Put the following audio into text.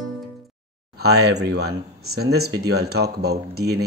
Hi everyone, so in this video I'll talk about DNA